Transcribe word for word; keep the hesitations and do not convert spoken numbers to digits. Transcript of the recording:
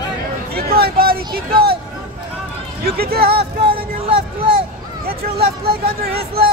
Keep going, buddy. Keep going. You can get half guard on your left leg. Get your left leg under his leg.